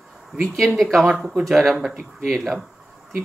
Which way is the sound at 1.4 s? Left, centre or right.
Centre.